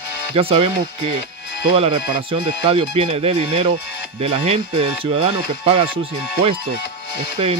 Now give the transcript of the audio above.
Ya sabemos que toda la reparación de estadios viene de dinero de la gente, del ciudadano que paga sus impuestos. Este